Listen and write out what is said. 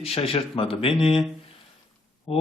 Şaşırtmadı beni.